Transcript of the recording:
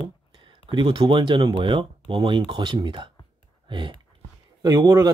그리고 두 번째는 뭐예요? 뭐뭐인 것입니다. 예. 그러니까 요거를